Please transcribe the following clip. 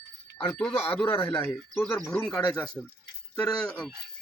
आणि तो जो अधुरा राहिला आहे तो जर भरून काढायचा असेल तर.